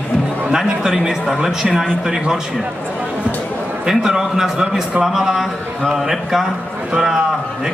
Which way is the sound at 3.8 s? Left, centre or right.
Centre.